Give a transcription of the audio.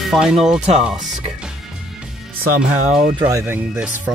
Final task. Somehow driving this from